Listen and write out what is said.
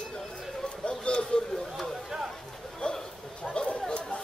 Hamza'ya sor diyor Hamza'ya.